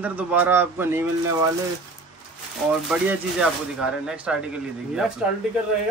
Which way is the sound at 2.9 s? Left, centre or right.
Centre.